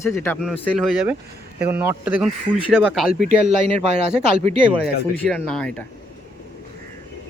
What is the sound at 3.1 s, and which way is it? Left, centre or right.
Speech, left.